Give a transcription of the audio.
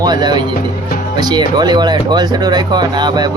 મોજ આવી ગઈ હતી. પછી એ ઢોલીવાળાએ ઢોલ શરૂ રાખ્યો અને આ ભાઈ.